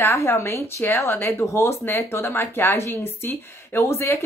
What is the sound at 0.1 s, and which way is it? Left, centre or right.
Speech, left.